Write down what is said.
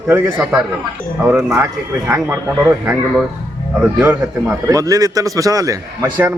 ಕೆಳಗೆ ಸತ್ತಾರ್ರಿ ಅವ್ರು. 4 ಎಕರೆ ಹ್ಯಾಂಗ್ ಮಾಡ್ಕೊಂಡಾರೋ ಹ್ಯಾಂಗಿಲ್ಲೋ ಅದು ದೇವ್ರ ಹತ್ತಿ ಮಾತ್ರ. ಮೊದ್ಲಿಂದ ಇತ್ತಲ್ಲ ಸ್ಮಶಾನ ಅಲ್ಲಿ? ಮಶಾನ.